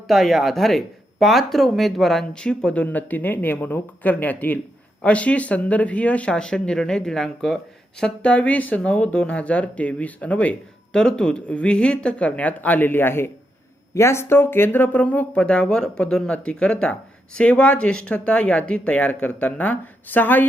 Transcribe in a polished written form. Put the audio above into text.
या आधारे पात्र उमेदवारांची पदोन्नतीने नेमणूक करण्यात येईल, अशी संदर्भीय शासन निर्णय दिनांक 27/9/2023 अन्वये तरतूद विहित करण्यात आलेली आहे. यास्तव केंद्रप्रमुख पदावर पदोन्नतीकरता सेवा ज्येष्ठता यादी तयार करताना सहाय्यक.